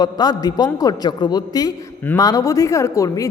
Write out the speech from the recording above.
কর্তা দীপঙ্কর চক্রবর্তী, মানবাধিকার কর্মী।